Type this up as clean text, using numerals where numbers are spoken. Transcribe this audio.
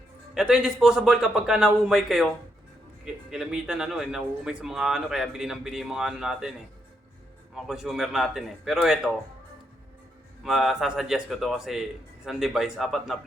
Ito yung disposable kapag ka naumay kayo. Kilamitan ano eh, nauumay sa mga ano, kaya bili ng bili yung mga ano natin eh. Mga consumer natin eh. Pero ito, masasuggest ko to kasi isang device, apat na.